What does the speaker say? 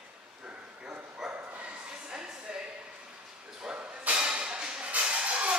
Yeah, what? This doesn't end today. This what? Doesn't end, nothing ends.